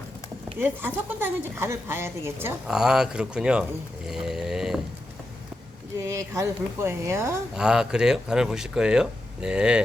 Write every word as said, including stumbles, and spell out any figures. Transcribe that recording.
이제 다 섞은 다음에 이제 간을 봐야 되겠죠? 아, 그렇군요. 예. 이제 간을 볼 거예요. 아, 그래요? 간을 보실 거예요? 네.